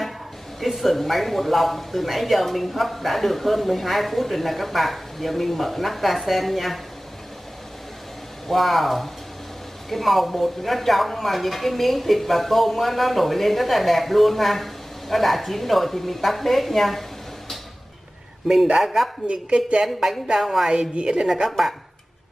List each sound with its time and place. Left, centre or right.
0.6 s speech: centre
8.5 s speech: centre
18.8 s speech: centre
19.2 s a woman's voice: right
20.3 s a woman's voice: right
21.5 s speech: centre